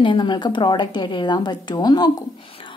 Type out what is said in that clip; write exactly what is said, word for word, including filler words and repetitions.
നമ്മൾക്ക് പ്രോഡക്റ്റ് ആയിട്ട് എഴുതാൻ പറ്റുമോ എന്ന് നോക്കും.